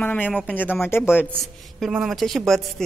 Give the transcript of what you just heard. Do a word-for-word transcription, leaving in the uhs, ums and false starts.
మనం ఏం ఓపెన్ చేద్దామంటే బర్డ్స్. ఇప్పుడు మనం వచ్చేసి బర్డ్స్.